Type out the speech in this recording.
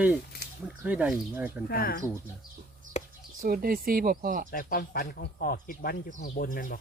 มันเคยได้มากันตามสูตรนะ สูตรได้ซีบ่พ่อ แต่ความฝันของพ่อคิดวันอยู่ข้างบนแมันบอก